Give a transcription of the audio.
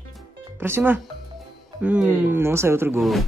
Pra cima. Não saiu outro gol.